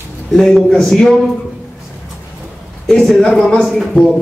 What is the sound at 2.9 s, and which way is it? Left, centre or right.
Speech, centre.